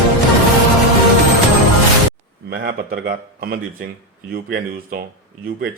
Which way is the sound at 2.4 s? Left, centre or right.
Right.